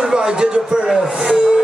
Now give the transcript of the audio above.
By Jejo Perez.